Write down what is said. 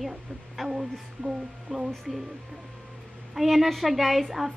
Yeah, but I will just go closely like that. Ayan na siya, guys.